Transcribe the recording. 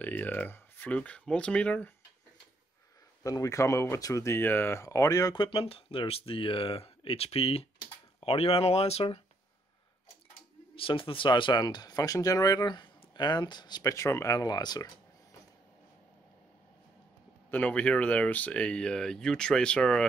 A Fluke multimeter. Then we come over to the audio equipment. There's the HP audio analyzer, synthesizer and function generator, and spectrum analyzer. Then over here there's a uTracer